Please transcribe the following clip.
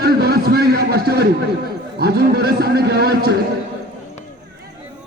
थोडं स्पीड घ्या, फास्टवारी. अजून बरेच सामने खेळवायचे.